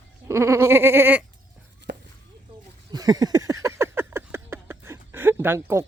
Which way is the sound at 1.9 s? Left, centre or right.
Right.